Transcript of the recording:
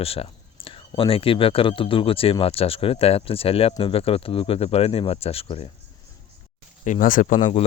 পেশা। অনেকেই বেকারত্ব দূর করছে এই মাছ চাষ করে, তাই আপনি চাইলে আপনি বেকারত্ব দূর করতে পারেন এই মাছ চাষ করে। এই মাছের পোনাগুলো।